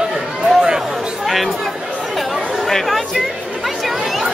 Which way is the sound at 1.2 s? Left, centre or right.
Centre.